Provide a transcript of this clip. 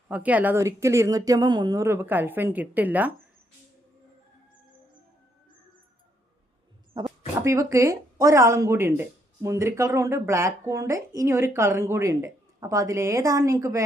Okay, അല്ലാതെ ഒരിക്കലും 250-300 രൂപക്ക് അൽഫൈൻ കിട്ടില്ല. അപ്പോൾ ഇവക്ക് ഒരാളും കൂടി ഉണ്ട്. മുന്തിരി കളറും ഉണ്ട്, ബ്ലാക്കും ഉണ്ട്, ഇനി ഒരു കളറും കൂടി ഉണ്ട്. അപ്പോൾ അതിലേതാണ് നിങ്ങൾക്ക്